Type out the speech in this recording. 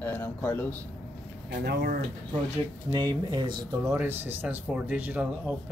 And I'm Carlos. And our project name is Dolores. It stands for Digital